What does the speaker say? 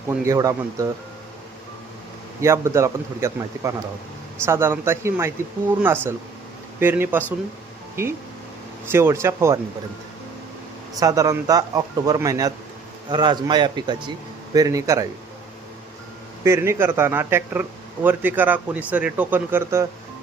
कोण घेवडा म्हणतं, याबद्दल आपण थोडक्यात माहिती पाहणार आहोत. साधारणतः ही माहिती पूर्ण असेल पेरणीपासून ही शेवटच्या फवारणीपर्यंत. साधारणतः ऑक्टोबर महिन्यात राजमा या पिकाची पेरणी करावी. पेरणी करताना ट्रॅक्टरवरती करा, कोणी सरे टोकन करतं.